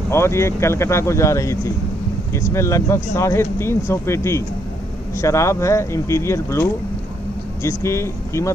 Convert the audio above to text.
और ये कलकत्ता को जा रही थी। इसमें लगभग 350 पेटी शराब है इंपीरियल ब्लू, जिसकी कीमत।